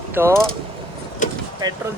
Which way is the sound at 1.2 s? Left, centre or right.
Left.